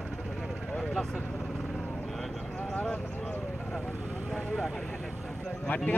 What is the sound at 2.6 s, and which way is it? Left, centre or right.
Vehicle, left.